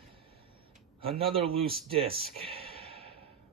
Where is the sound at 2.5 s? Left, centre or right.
Centre.